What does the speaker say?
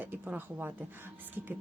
І порахувати, скільки.